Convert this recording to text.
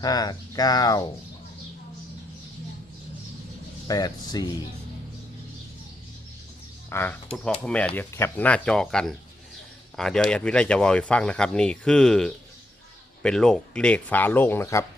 5984 คุณพ่อคุณแม่เดี๋ยวแคปหน้าจอกัน เดี๋ยวแอดวิไลจะว่าให้ฟังนะครับ นี่คือเป็นโลกเลขฝาโลงนะครับ